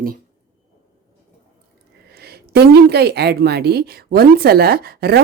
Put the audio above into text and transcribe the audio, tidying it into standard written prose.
ತೆಂಗಿನಕಾಯಿ ಆ್ಯಡ್ ಮಾಡಿ ಒಂದು ಸಲ.